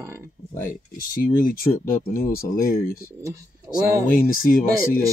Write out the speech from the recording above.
Like, she really tripped up and it was hilarious. So I'm waiting to see if I see her.